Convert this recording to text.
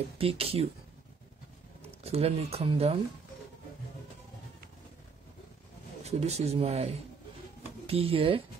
PQ. So let me come down. So this is my P here.